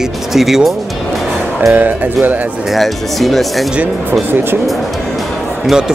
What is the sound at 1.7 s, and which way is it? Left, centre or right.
Speech, right.